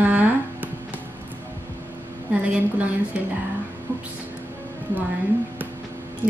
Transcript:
Lalagyan ko lang yun sila. Oops. One.